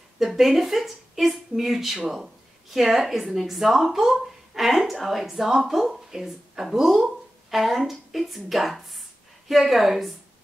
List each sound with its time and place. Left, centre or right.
0.2 s a woman's voice: centre